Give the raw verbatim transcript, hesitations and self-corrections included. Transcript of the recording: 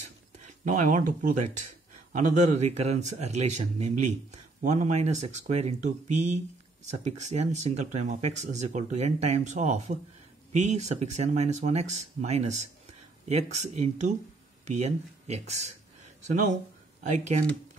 Now I want to prove that another recurrence relation, namely one minus x square into p suffix n single prime of x is equal to n times of p suffix n minus one x minus x into p n x. So now I can